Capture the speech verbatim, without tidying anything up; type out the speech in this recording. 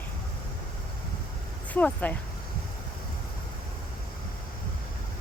숨었어요.